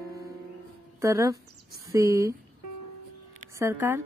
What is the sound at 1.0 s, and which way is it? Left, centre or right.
Speech, centre.